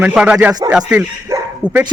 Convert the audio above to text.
मेंढपाळ राजे असतील, उपेक्षित.